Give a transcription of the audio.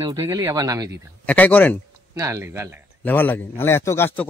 উঠে গেলেই আবার নামিয়ে দিতে হবে। একাই করেন? না, লেবার লাগে। লেবার লাগে, নাহলে এত গাছ তো।